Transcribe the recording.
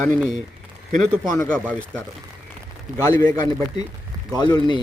దానిని పెను తుఫానుగా భావిస్తారు. గాలి వేగాన్ని బట్టి గాలుల్ని.